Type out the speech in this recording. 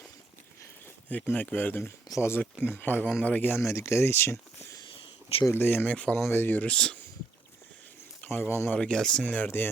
Ekmek verdim. Fazla hayvanlara gelmedikleri için çölde yemek falan veriyoruz. Hayvanlara gelsinler diye.